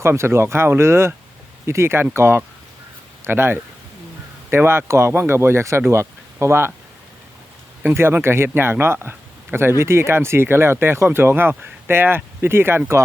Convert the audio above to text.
ความสะดวกเฮาหรือวิธีการกรอกก็ได้ แต่ว่ากรอกมันก็บ่อยากสะดวก เพราะว่าลางเทื่อมันก็เฮ็ดยากเนาะ ก็ใช้วิธีการฉีดก็แล้วแต่ความสะดวกของเฮาแต่วิธีการกรอก